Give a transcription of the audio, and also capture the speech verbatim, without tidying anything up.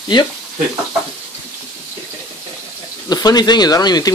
Yep. The funny thing is, I don't even think.